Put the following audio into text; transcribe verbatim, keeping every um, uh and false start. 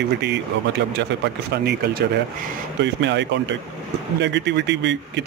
मतलब जैसे पाकिस्तानी कल्चर है तो इसमें eye contact negativity भी की।